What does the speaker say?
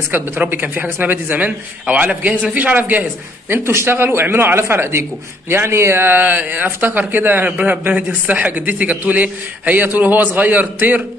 كانت بتربي، كان في حاجة اسمها بادي زمان أو علف جاهز، مفيش علف جاهز، انتوا اشتغلوا اعملوا علف على أيديكم. يعني افتكر كده ربنا يديها الصحة، جدتي كانت تقول إيه، هي طول وهو صغير طير.